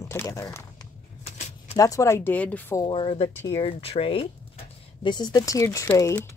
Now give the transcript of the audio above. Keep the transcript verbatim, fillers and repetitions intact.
Together. That's what I did for the tiered tray. This is the tiered tray.